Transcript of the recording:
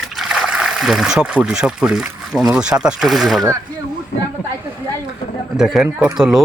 দেখেন সব পুঁটি, সব পুঁটি, অন্তত 27 কেজি হবে। দেখেন কত লোক।